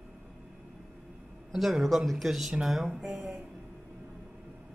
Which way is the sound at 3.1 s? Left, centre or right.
Right.